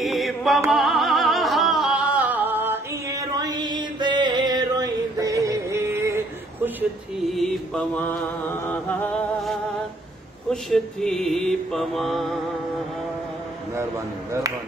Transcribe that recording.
پوان ها، ائين روئيندي روئيندي خوش ٿي پوان ها، خوش ٿي پوان ها. مهرباني مهرباني.